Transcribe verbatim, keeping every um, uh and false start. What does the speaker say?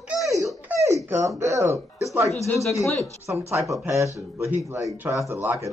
Okay, okay, calm down. It's like Just did the clinch. Tuski, some type of passion, but he like tries to lock it.